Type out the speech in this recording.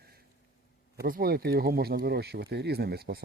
Розводити його можна вирощувати різними способами.